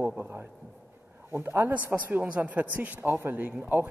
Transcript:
Vorbereiten. Und alles, was wir uns an Verzicht auferlegen, auch